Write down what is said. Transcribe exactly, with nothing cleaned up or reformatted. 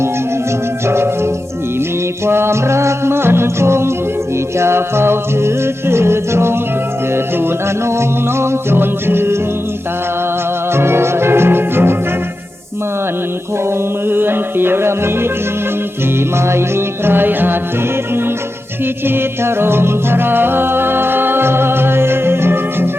ที่มีความรักมั่นคง ที่จะเฝ้าถือซื่อตรงเธอทูลอนงน้องจนถึงตาย มั่นคงเหมือนพีระมิด ที่ไม่มีใครอาจคิด พิชิตถล่มทลาย